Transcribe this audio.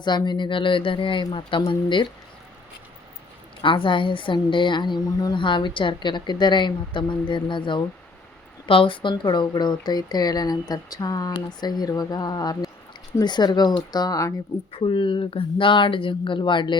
आज आम्ही निघालो आहे दर्याई माता मंदिर. आज आहे संडे आणि म्हणून हा विचार केला की दर्याई माता मंदिरला जाऊ. पाऊस पण थोडं उघडं होतं. इथे गेल्यानंतर छान असं हिरवगार निसर्ग होता आणि फुल घनदाट जंगल वाढले.